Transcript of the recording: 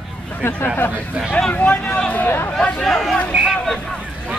Big trap like that.